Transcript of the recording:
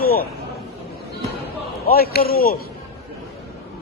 Ай, хорош!